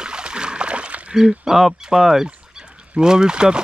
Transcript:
Rapaz, o homem fica